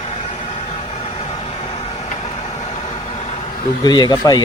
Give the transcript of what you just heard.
ડુંગળી એ કપાઈ.